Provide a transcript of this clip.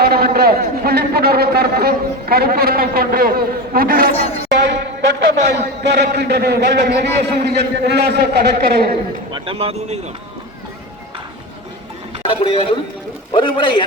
என்ற விழிப்புணர்வு கருத்துரை கொண்டு உதிரமாய் வட்டமாய் பறக்கின்றது வல்ல எளிய சூரியன் உல்லாச கடற்கரை. ஒரு முறை.